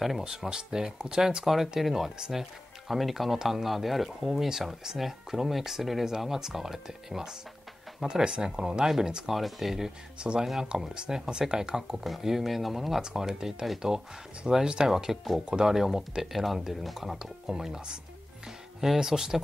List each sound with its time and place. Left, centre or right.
0.2 s speech: centre
9.2 s speech: centre
12.0 s speech: centre
13.0 s speech: centre
14.9 s speech: centre
15.4 s speech: centre